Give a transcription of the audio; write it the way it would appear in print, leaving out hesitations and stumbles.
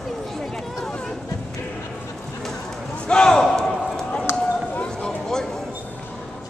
Go! Let's go, boy.